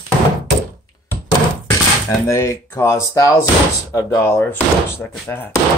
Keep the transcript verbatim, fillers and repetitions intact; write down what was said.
And they cost thousands of dollars. Gosh, look at that.